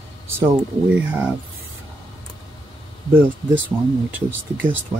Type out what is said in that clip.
So we have built this one, which is the guest